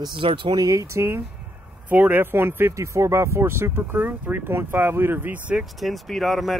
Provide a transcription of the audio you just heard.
This is our 2018 Ford F-150 4x4 SuperCrew, 3.5 liter V6, 10-speed automatic.